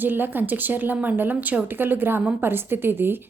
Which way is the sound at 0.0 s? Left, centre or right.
Right.